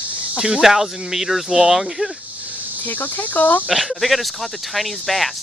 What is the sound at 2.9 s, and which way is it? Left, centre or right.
Speech, left.